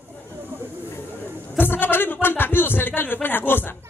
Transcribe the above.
Sasa kama leo imekuwa ni tatizo, serikali imefanya kosa.